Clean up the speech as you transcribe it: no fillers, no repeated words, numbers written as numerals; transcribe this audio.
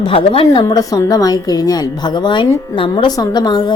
ഭഗവാൻ നമ്മുടെ സ്വന്തമായി കഴിഞ്ഞാൽ, ഭഗവാൻ നമ്മുടെ സ്വന്തമാകുക.